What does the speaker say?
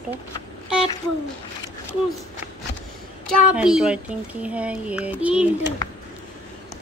Apple. Hand writing की है ये जी।